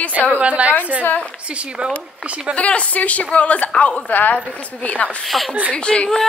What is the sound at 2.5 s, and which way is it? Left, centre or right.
Speech, left.